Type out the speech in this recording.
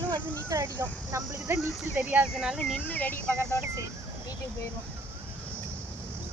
வந்து நீச்சல் அடிக்கும். நம்மளுக்கு தான் நீச்சல் தெரியாததுனால நின்று வேடிக்கை பார்க்கறதோட சரி, வீட்டுக்கு போயிடுவோம்.